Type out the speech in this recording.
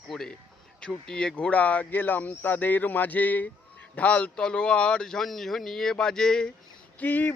করে। ছুটিয়ে ঘোড়া গেলাম তাদের মাঝে, ঢাল তলোয়ার ঝনঝনিয়ে বাজে। কি।